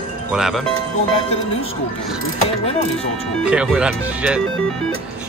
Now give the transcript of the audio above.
What happened? We're going back to the new school games. We can't win on these old school games. Can't win on shit.